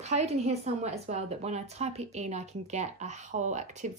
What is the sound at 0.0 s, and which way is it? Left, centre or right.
A woman's voice, right.